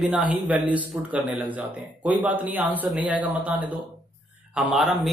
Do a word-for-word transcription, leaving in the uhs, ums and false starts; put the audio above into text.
बिना ही values put करने लग जाते हैं। कोई बात नहीं, आंसर नहीं आएगा मत आने दो, हमारा।